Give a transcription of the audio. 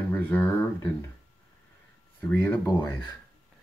Reserved and three of the boys.